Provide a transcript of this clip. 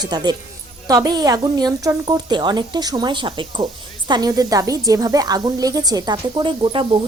তাদের। তবে এই আগুন নিয়ন্ত্রণ করতে অনেকটা সময় সাপেক্ষ। স্থানীয়দের দাবি, যেভাবে আগুন লেগেছে তাতে করে গোটা বহু।